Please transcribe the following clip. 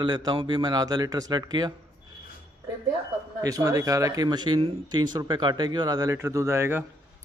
लेता हूँ। अभी मैंने आधा लीटर सेलेक्ट किया। इसमें दिखा रहा है कि मशीन 300 रुपये काटेगी और आधा लीटर दूध आएगा।